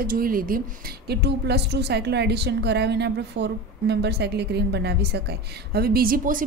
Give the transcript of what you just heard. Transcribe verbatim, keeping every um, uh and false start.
જોઈ લીધી કે two plus two cyclo addition કરાવીને આપણે four member cyclic ring બનાવી શકાય. હવે બીજી પોસિબિલિટી.